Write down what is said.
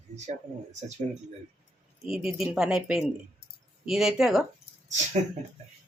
చేపలు చచ్చిపోయినట్లు. ఇది దీని పని అయిపోయింది. ఇదైతే అగో.